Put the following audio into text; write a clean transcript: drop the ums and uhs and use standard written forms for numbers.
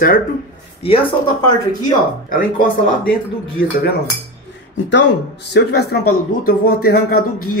Certo? E essa outra parte aqui, ó, ela encosta lá dentro do guia, tá vendo? Então, se eu tivesse trampado o duto, eu vou ter arrancado o guia.